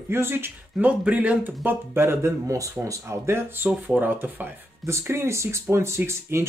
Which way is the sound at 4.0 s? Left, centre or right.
Right.